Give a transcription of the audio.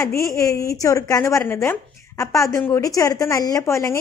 മതി ഈ ചൊറുക്കാന്ന് പറഞ്ഞത്. അപ്പം അതും കൂടി ചേർത്ത് നല്ല പോലെ അങ്ങ്.